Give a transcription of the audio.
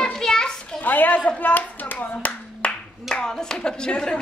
A ja, zaploskamo. No, ona se pa že.